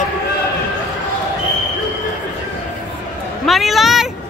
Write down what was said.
Come on, Eli!